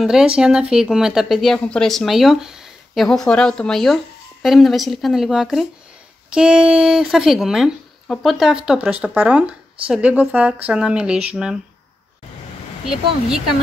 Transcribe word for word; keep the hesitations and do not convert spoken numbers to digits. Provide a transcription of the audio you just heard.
Ανδρέας για να φύγουμε. Τα παιδιά έχουν φορέσει μαγιό. Εγώ φοράω το μαγιό. Περίμενε, Βασίλη, κάνε λίγο άκρη. Και θα φύγουμε. Οπότε αυτό προς το παρόν. Σε λίγο θα ξαναμιλήσουμε. Λοιπόν, βγήκαμε.